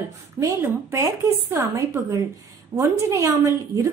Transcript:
மேலும் பெயர் கிறிஸ்து அமைப்புகள் ஒன்றிணையாமல்.